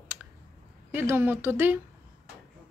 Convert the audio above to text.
Підемо туди.